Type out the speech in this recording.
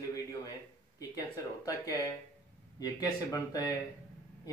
Video में कि cancer होता क्या है, ये कैसे बनता है।